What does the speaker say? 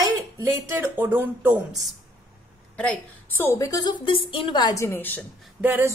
Dilated odontomes, right? So because of this invagination, there is